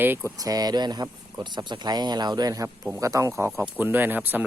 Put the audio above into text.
ค์กดแชร์ด้วยนะครับ กด Subscribe ให้เราด้วยนะครับ ผมก็ต้องขอขอบคุณด้วยนะครับสำหรับ